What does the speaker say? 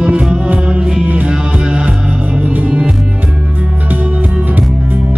Talking out loud.